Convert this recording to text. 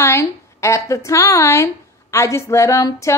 At the time, I just let them tell